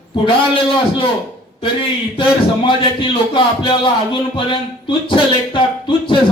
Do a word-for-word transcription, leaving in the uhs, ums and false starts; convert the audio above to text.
पुढारलेलो असलो तरी इतर समाजाची लोक आपल्याला अजूनपर्यंत तुच्छ लेखतात, तुच्छ.